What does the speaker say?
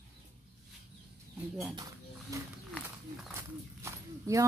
Ayan.